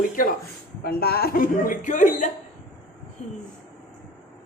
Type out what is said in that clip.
കുളിക്കണോ? പണ്ടാ കുളിക്കോ ഇല്ല.